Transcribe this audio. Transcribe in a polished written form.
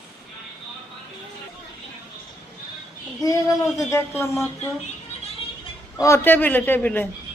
দিয়ে গেল যে দেখলাম মাত্র। ও টেবিলে টেবিলে।